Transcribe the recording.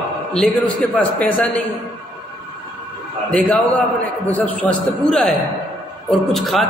लेकिन उसके पास पैसा नहीं है। देखा होगा आपने, वो सब स्वस्थ पूरा है और कुछ खा।